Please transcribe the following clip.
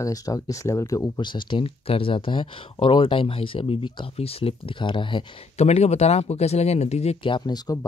अगर स्टॉक इस लेवल के ऊपर सस्टेन कर जाता है और all time high से अभी भी काफ़ी स्लिप दिखा रहा है। कमेंट करके बताना आपको कैसे लगे नतीजे, क्या आपने इसको।